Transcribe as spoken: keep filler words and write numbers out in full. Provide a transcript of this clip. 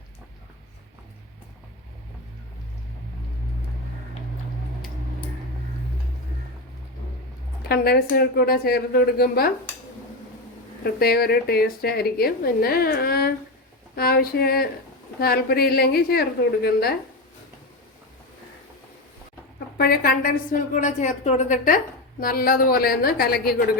Contents milk കൂടെ ചേർത്ത് കൊടുക്കുമ്പോൾ പ്രത്യേക ഒരു ടേസ്റ്റ് ആയിരിക്കും. പിന്നെ ആവശ്യ താല്പര്യമില്ലെങ്കിൽ ചേർത്ത് കൊടുക്കണ്ട. അപ്പോഴേ കണ്ടൻസ് മിൽക്ക് കൂടെ ചേർത്ത് കൊടുത്തിട്ട് നല്ലതുപോലെ ഒന്ന് കലക്കി കൊടുക്കുക.